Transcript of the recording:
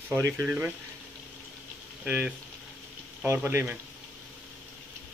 Sorry field में, power play में।